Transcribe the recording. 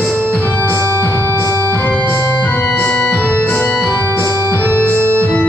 (no speech)